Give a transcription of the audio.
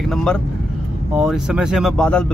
एक नंबर। और इस समय से हमें बादल।